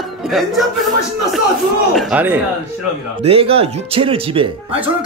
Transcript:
렌즈 앞에서만 신났어 아주. 아니 실험이라. 뇌가 육체를 지배. 아니 저는.